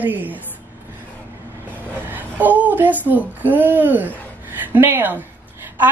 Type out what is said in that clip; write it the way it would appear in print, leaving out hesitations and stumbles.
Is. Oh, this look good. Now, I